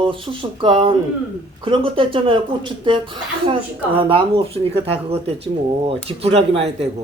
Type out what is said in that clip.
수수깡 그런 거 뗐잖아요. 고추 떼 다 나무 없으니까. 나무 없으니까 다 그거 뗐지 뭐. 지푸라기 많이 떼고.